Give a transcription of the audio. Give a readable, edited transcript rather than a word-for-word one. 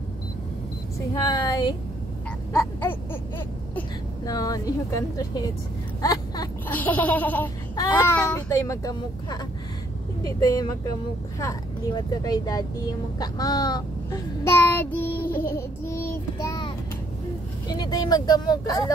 Say hi. No, you can't reach. Ah, hindi tayo magkamukha. Hindi tayo magkamukha. Liwat ka kay Daddy yung mukha mo. Daddy, Lisa. Hindi tayo magkamukha.